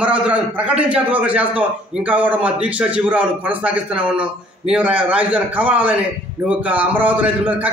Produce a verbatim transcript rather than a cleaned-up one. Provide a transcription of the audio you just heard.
అమరావతి రాజధాని ప్రకటించేంత వరకు చేస్తాం. ఇంకా కూడా మా దీక్ష శిబిరాలు కొనసాగిస్తూనే ఉన్నాం. మేము రాజధాని కావాలని నువ్వు అమరావతి రైతుల మీద.